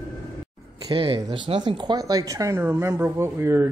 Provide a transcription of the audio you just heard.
Okay, there's nothing quite like trying to remember what we were